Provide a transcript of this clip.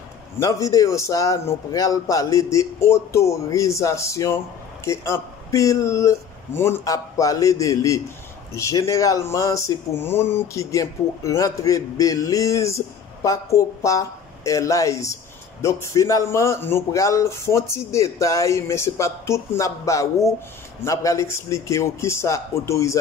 Nan videyo sa, nou pral pale de otorizasyon ke anpil moun ap pale de li. Jeneralman, se pou moun ki gen pou rantre Belize pa Copa Airlines. Donk finalman, nou pral fon ti detay, men se pa tout n ap ba ou, n ap pral eksplike ou kisa otorizasyon.